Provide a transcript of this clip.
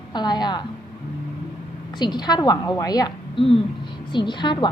อะไรอ่ะ สิ่งที่คาดหวังเอาไว้อ่ะ สิ่งที่คาดหวัง